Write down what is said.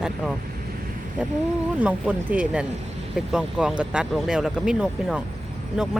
ตัดออก แต่พู้นหม่องพุ่นที่นั่นเป็นกองๆ ก็ตัดออกแล้ว แล้วก็มีนกพี่น้อง นกมา